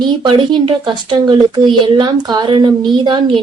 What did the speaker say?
நீ படுகின்ற கஷ்டங்களுக்கு எல்லாம் காரணம் நீதான்.